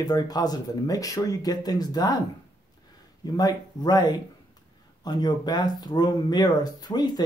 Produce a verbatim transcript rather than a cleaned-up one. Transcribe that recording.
Very positive and make sure you get things done. You might write on your bathroom mirror three things.